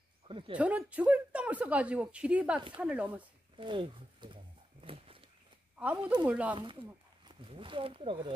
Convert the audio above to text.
그렇게. 저는 죽을 똥을 써가지고 기리밭 산을 넘었어요. 에이구, 세상에. 아무도 몰라, 아무도 몰라. 누구도 알더라 그래.